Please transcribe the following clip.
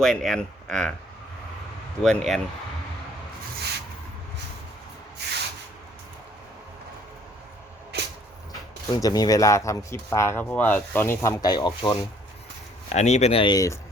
แอนแอน ตัวแอนแอน เพิ่งจะมีเวลาทำคลิปปลาครับเพราะว่าตอนนี้ทำไก่ออกชน อันนี้เป็นไอ